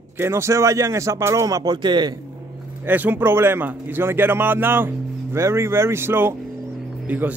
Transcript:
Que no se vayan esa paloma porque es un problema. He's gonna get them out now. Very, very slow. Because